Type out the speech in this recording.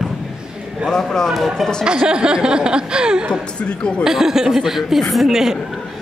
あら、これは今年のチームのトップ3候補が早速ですね。